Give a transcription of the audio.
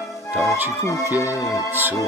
Taczi kupiec.